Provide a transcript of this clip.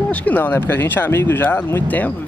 Acho que não, né? Porque a gente é amigo já há muito tempo.